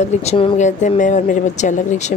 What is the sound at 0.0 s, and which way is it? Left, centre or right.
Speech, left.